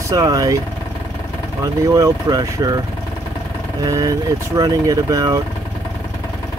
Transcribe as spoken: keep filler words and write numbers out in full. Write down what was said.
I on the oil pressure, and it's running at about